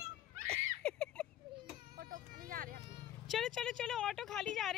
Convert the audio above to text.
Auto खाली जा रहे हैं। चलो चलो चलो, ऑटो खाली जा रहे।